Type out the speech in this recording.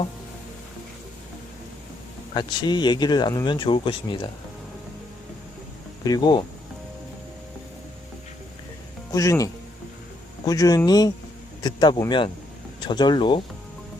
같이 얘기를 나누면 좋을 것입니다. 그리고 꾸준히 꾸준히 듣다 보면 저절로.